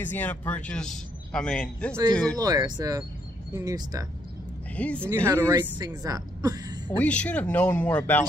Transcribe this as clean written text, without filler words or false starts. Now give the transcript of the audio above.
Louisiana Purchase. I mean, this dude. He's a lawyer, so he knew stuff. He knew how to write things up. We should have known more about